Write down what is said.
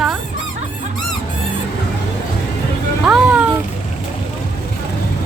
Aa.